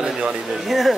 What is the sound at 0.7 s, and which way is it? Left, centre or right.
Speech, centre.